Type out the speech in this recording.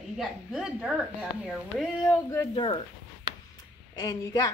You got good dirt down here, real good dirt. And you got